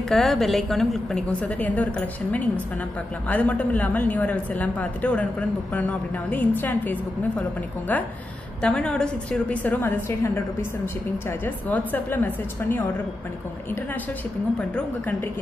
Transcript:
Bell ஐக்கானும் click பண்ணிக்கோங்க. So that எந்த ஒரு கலெக்ஷனுமே நீங்கள் மிஸ் பண்ணாமல் பார்க்கலாம். அது மட்டும் இல்லாமல் நியூ அரைவல்ஸ் எல்லாம் பார்த்துட்டு உடனுக்குடன் புக் பண்ணணும் அப்படின்னா வந்து இன்ஸ்டா அண்ட் ஃபேஸ்புக்குமே ஃபாலோ பண்ணிக்கோங்க. தமிழ்நாடு 60 ருபீஸ் வரும், other state 100 rupees வரும் ஷிப்பிங் சார்ஜஸ். வாட்ஸ்அப்பில் மெசேஜ் பண்ணி ஆர்டர் புக் பண்ணிக்கோங்க. இன்டர்நேஷனல் ஷிப்பிங்கும் பண்ணுறோம். உங்கள் கண்ட்ரிக்கு.